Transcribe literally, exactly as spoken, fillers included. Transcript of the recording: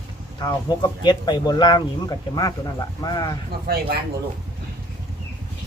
ถ้าหกกับเจ็ดไปบนล่างนี่มันก็จะมาตัวนั้นละมา มาไฟหวานบ่ลูก